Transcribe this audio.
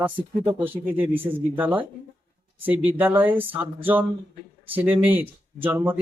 স্বীকৃত কৌশিকী যে বিশেষ বিদ্যালয়, সেই বিদ্যালয়ে 7 জন ছেলে মেয়ের জন্মদিন।